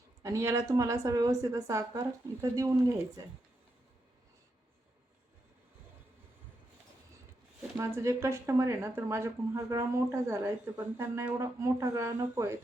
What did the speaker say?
आणि याला तुम्हाला असा व्यवस्थित असा आकार इथं देऊन घ्यायचा आहे. तर माझं जे कस्टमर आहे ना, तर माझ्याकडून हा गळा मोठा झाला आहे, तर पण त्यांना एवढा मोठा गळा नको आहे.